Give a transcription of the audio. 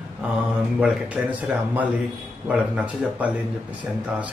వాళ్ళకి ఎట్లయినా సరే అమ్మాలి, వాళ్ళకి నచ్చ చెప్పాలి అని చెప్పేసి ఎంత ఆశ.